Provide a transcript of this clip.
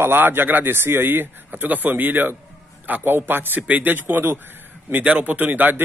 Falar, de agradecer aí a toda a família a qual eu participei desde quando me deram a oportunidade.